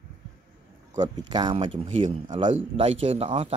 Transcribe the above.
គាត់ពិការមកចំហៀងឥឡូវដៃជើងទាំងអស់។